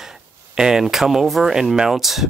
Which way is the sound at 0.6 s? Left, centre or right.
Centre.